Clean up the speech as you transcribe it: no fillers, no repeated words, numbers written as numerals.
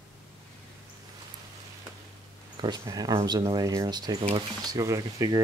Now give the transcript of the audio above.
Of course, my arm's in the way here. Let's take a look, see what I can figure